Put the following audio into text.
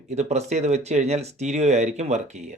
ഇത് പ്രസ് ചെയ്ത് വെച്ച് കഴിഞ്ഞാൽ സ്റ്റീരിയോ ആയിരിക്കും വർക്ക് ചെയ്യുക.